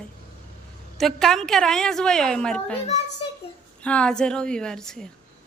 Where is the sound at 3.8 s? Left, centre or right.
Centre.